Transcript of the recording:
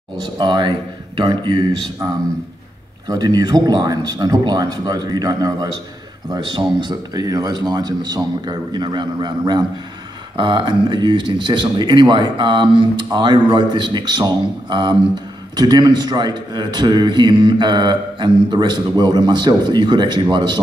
I don't use, I didn't use hook lines, and hook lines, for those of you who don't know, are those songs that, you know, those lines in the song that go, you know, round and round and round, and are used incessantly. Anyway, I wrote this next song to demonstrate to him and the rest of the world and myself that you could actually write a song.